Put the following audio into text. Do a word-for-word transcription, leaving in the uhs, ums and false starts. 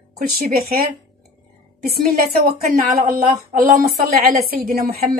كلشي بخير. بسم الله توكلنا على الله، اللهم صل على سيدنا محمد.